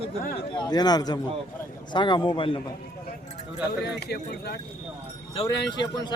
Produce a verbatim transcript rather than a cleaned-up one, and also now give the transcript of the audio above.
देणार जमून. सांगा मोबाईल नंबर. चौऱ्याऐंशी एकोणसाठ चौऱ्याऐंशी एकोणसाठ.